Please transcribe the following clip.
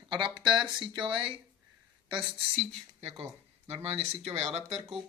Adaptér síťovej, ta síť, jako normálně síťový adaptér.